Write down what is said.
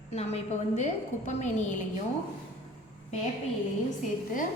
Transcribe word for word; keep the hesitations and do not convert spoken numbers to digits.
நம்ம இப்போ வந்து குப்பைமேனி இலையும் வேப்ப இலையும் சேர்த்து.